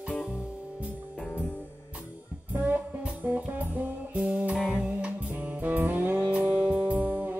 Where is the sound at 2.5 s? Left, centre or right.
Right.